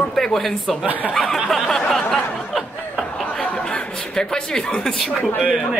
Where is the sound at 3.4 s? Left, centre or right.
Centre.